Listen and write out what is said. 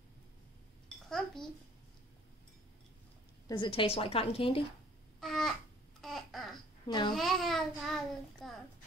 Clumpy. Does it taste like cotton candy? No.